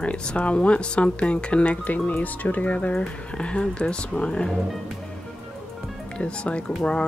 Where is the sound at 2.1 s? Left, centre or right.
Left.